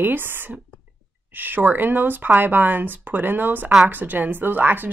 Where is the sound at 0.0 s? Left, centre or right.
Right.